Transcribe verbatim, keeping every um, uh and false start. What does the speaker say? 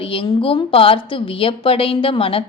எங்கும் பார்த்து வியப்படைந்த மனத்.